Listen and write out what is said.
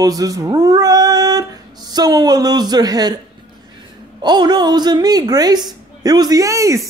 Is red. Someone will lose their head. Oh no, it wasn't me, Grace. It was the Ace.